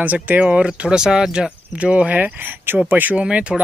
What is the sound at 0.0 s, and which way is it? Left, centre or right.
Speech, right.